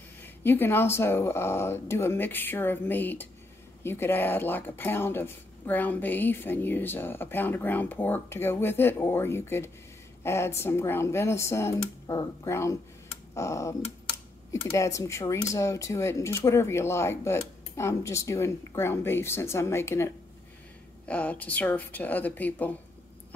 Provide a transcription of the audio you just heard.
You can also do a mixture of meat. You could add like a pound of ground beef and use a pound of ground pork to go with it, or you could add some ground venison or ground, you could add some chorizo to it, and just whatever you like. But I'm just doing ground beef since I'm making it to serve to other people.